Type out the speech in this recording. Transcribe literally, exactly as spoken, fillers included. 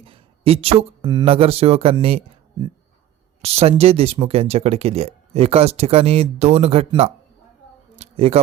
इच्छुक नगरसेवकांनी संजय देशमुख यांच्याकडे केली आहे. एकाच ठिकाणी दोन घटना. एका.